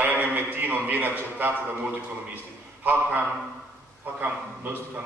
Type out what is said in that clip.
MMT non viene accettata da molti economisti? How come most